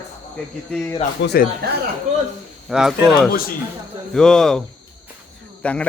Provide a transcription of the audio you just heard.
ते किती राखोस आहेत, राखोस. हो, तांगड्या.